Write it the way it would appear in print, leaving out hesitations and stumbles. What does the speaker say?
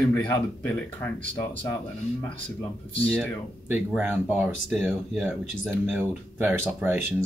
Presumably how the billet crank starts out then, a massive lump of steel. Big round bar of steel, yeah, which is then milled, various operations.